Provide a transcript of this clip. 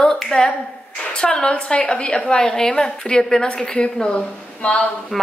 Hvad er den? 12.03, og vi er på vej i Rema, fordi at Benner skal købe noget meget.